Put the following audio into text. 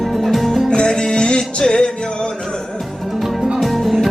내리쬐면은.